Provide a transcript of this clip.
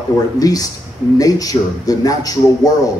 Or at least nature, the natural world.